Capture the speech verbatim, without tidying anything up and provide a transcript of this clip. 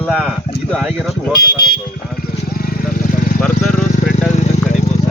ಅಲ್ಲ, ಇದು ಆಗಿರೋದು ಹೋಗಲ್ಲ. ಫರ್ದರ್ ಸ್ಪ್ರೆಡ್ ಆಗೋದನ್ನ ತಡಿಬೋದು.